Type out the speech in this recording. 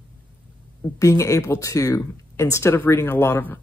Being able to, instead of reading a lot of